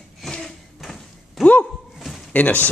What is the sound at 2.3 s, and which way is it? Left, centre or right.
Speech, left.